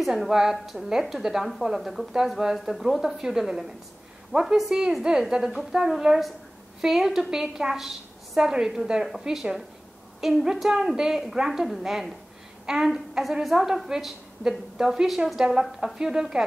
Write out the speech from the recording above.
Reason what led to the downfall of the Guptas was the growth of feudal elements. What we see is this, that the Gupta rulers failed to pay cash salary to their officials. In return, they granted land, and as a result of which the officials developed a feudal